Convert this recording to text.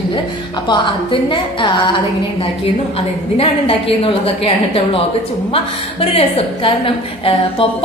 അപ്പോൾ അതിനെ അതെങ്ങനെ ഉണ്ടാക്കിയെന്നും അതെന്തിനാണ് ഉണ്ടാക്കിയെന്നുള്ളതൊക്കെയാണ് കേട്ടോ വ്ളോഗ്. ചുമ്മാ ഒരു രസം. കാരണം പപ്പ.